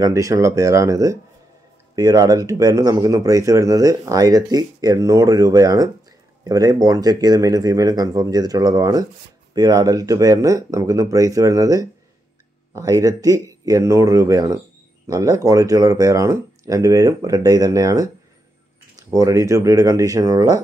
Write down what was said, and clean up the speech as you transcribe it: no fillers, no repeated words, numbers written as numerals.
കണ്ടീഷനുള്ള പെയറാണിത്. ഈ ഒരു അഡൽട്ട് പെയറിന് നമുക്കിന്ന് പ്രൈസ് വരുന്നത് 1800 രൂപയാണ്. ഇവരെ ബോൺ ചെക്ക് ചെയ്ത് മെയിലും ഫീമെയിലും കൺഫേം ചെയ്തിട്ടുള്ളതുമാണ്. ഈ ഒരു അഡൽട്ട് പെയറിന് നമുക്കിന്ന് പ്രൈസ് വരുന്നത് 1800 രൂപയാണ്. നല്ല ക്വാളിറ്റിയുള്ളൊരു പെയറാണ്. രണ്ടുപേരും റെഡ് I തന്നെയാണ്. അപ്പോൾ ready to breed കണ്ടീഷനിലുള്ള.